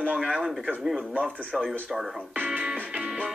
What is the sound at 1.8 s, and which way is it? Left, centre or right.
Speech, centre.